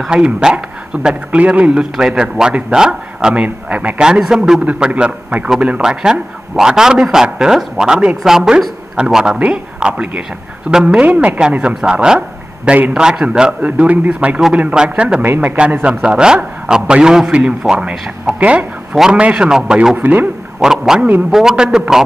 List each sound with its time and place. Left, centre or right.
0.1 s a man's voice: centre
5.9 s a man's voice: centre
11.0 s a man's voice: right
11.7 s a man's voice: centre
12.6 s a man's voice: right
12.9 s a man's voice: centre
15.2 s a man's voice: right
15.8 s a man's voice: centre
18.9 s a man's voice: centre
20.0 s a man's voice: right
20.6 s a man's voice: centre